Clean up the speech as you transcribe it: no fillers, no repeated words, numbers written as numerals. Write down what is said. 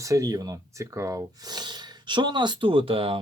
Все рівно цікаво. Що у нас тут?